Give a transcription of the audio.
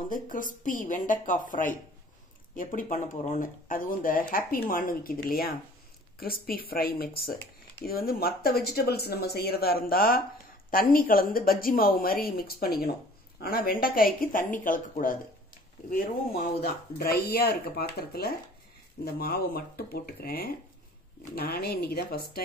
வந்து கிறிஸ்பி வெண்டைக்காய் ஃப்ரை எப்படி பண்ண போகிறோன்னு, அதுவும் இந்த ஹாப்பி மான்னு விற்கிது இல்லையா, crispy fry mix. இது வந்து மற்ற வெஜிடபிள்ஸ் நம்ம செய்கிறதா இருந்தால் தண்ணி கலந்து பஜ்ஜி மாவு மாதிரி மிக்ஸ் பண்ணிக்கணும். ஆனால் வெண்டைக்காய்க்கு தண்ணி கலக்கக்கூடாது, வெறும் மாவு தான். ட்ரையாக இருக்க பாத்திரத்தில் இந்த மாவை மட்டும் போட்டுக்கிறேன். நானே இன்றைக்கி தான் ஃபஸ்ட்.